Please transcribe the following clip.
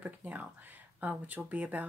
Now, which will be about.